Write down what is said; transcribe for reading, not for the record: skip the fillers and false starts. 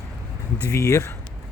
Двір.